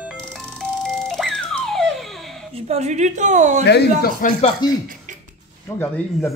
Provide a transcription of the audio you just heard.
J'ai perdu du temps. Mais oui, mais tu referas une partie. Regardez, il l'a.